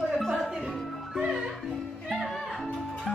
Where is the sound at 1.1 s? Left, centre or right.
Centre.